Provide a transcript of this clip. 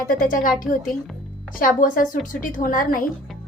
तर त्याच्या गाठी होतील, शाबू असा सुटसुटीत होणार नाही.